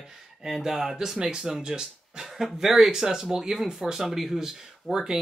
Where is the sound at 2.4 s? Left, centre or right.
Centre.